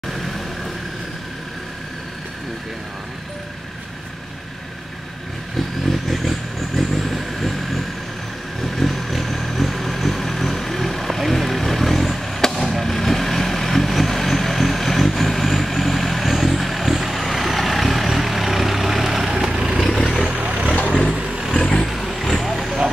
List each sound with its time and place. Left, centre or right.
5.9 s vehicle: centre
19.8 s vehicle: centre
20.3 s vehicle: right
21.5 s vehicle: centre
21.8 s vehicle: centre